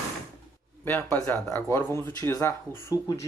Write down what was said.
Bem, rapaziada, agora vamos utilizar o suco de